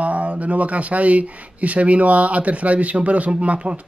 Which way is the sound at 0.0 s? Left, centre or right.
Right.